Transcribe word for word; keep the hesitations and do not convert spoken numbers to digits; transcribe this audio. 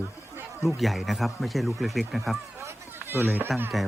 ลูกใหญ่นะครับ ไม่ใช่ลูกเล็ก ๆนะครับ ก็เลยตั้งใจ